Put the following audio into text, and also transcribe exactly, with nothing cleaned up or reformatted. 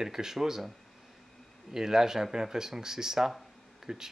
Quelque chose. Et là, j'ai un peu l'impression que c'est ça que tu